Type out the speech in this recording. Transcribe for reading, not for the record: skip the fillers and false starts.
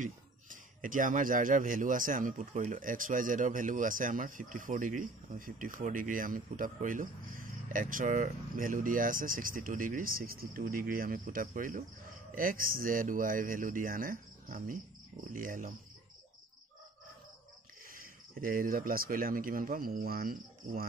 এতিয়া আমাৰ যাৰ যাৰ ভেলু আছে আমি পুট কৰিলোঁ। এক্স ৱাই জেডৰ ভেলু আছে আমাৰ 54 ডিগ্ৰী, আমি 54 ডিগ্ৰী আমি পুট আপ কৰিলোঁ। এক্সৰ ভেলু দিয়া আছে 62 degree, 62 degree আমি পুট আপ কৰিলোঁ। X Z Y value দিয়া নাই, আমি উলিয়াই ল'ম। এতিয়া এই দুটা প্লাছ কৰিলে আমি কিমান পাম? 1 1।